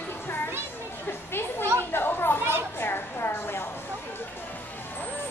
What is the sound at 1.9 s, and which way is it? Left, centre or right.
Chatter, left.